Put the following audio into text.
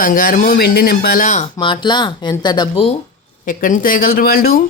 బంగారము వెండి నింపాలా? మాటలా? ఎంత డబ్బు ఎక్కడి నుంచి తేగలరు వాళ్ళు?